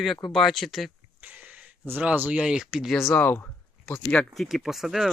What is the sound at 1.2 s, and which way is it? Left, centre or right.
Speech, centre.